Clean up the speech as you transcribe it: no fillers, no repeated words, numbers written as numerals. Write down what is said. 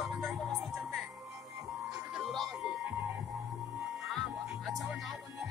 15 रुपये वसूल चलते हैं। पूरा वसूल। हाँ, अच्छा वो नाव बंद।